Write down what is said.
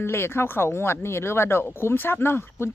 เลขเข้าเขางวดนี่หรือว่าดอกคุ้มทรัพย์เนาะคุณ